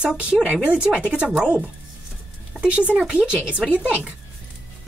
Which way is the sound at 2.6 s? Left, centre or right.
Right.